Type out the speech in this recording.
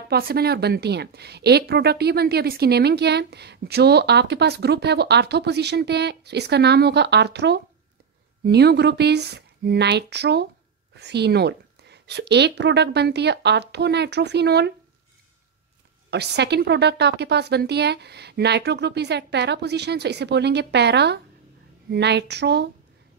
Possible है और बनती हैं। एक प्रोडक्ट ये बनती है। अब इसकी नेमिंग क्या है, जो आपके पास ग्रुप है वो आर्थो पोजीशन पे है, तो इसका नाम होगा ortho, new group is nitrophenol. So एक प्रोडक्ट बनती है आर्थो नाइट्रोफिनोल और सेकंड प्रोडक्ट आपके पास बनती है nitro group is at para position, so इसे बोलेंगे पैरा नाइट्रो।